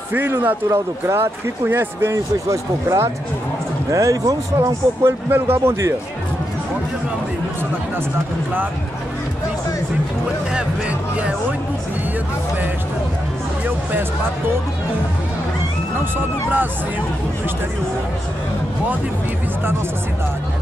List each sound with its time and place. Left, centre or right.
0.1 s a man's voice: right
0.7 s speech: right
2.1 s speech: right
5.0 s speech: right
16.2 s a man's voice: right